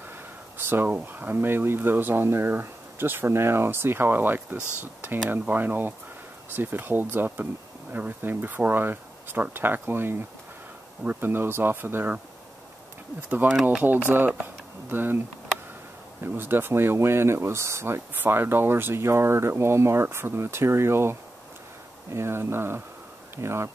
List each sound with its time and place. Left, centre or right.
0.6 s a sound: right
0.8 s speech: right
13.3 s speech: right
16.2 s speech: right
18.1 s speech: right